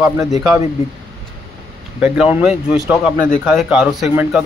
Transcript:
आपने देखा अभी बैकग्राउंड में जो स्टॉक आपने देखा है कारो सेगमेंट का।